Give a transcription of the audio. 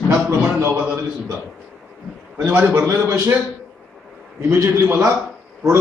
त्याचप्रमाणे नवबाजाराली सुद्धा, म्हणजे माझे भरलेले पैसे इमिजिएटली मला.